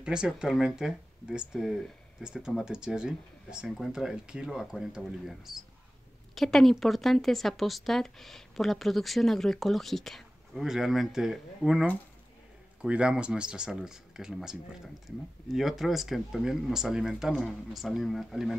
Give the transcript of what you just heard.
El precio actualmente de este tomate cherry se encuentra el kilo a 40 bolivianos. ¿Qué tan importante es apostar por la producción agroecológica? Uy, realmente, uno, cuidamos nuestra salud, que es lo más importante, ¿no? Y otro es que también nos alimentamos.